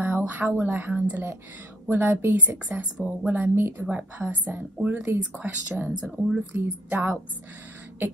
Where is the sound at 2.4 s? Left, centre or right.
Centre.